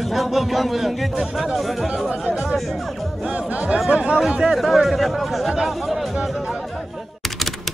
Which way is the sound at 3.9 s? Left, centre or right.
Right.